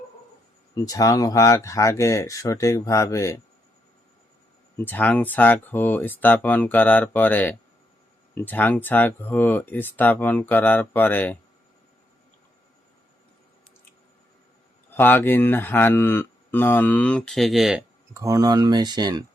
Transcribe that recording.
ঝংহাক হাগে সঠিকভাবে। ঝাংছাক হু স্থাপন করার পরে। ঝাংছাক হু স্থাপন করার পরে। হোয়াগিনহানন খিগে ঘূর্ণন মেশিন।